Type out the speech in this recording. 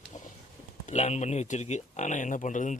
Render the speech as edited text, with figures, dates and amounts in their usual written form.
Plan பண்ணி வச்சுருக்கு. ஆனால் என்ன பண்ணுறதுன்னு.